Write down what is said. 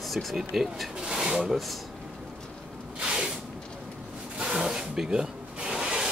$688. Much bigger.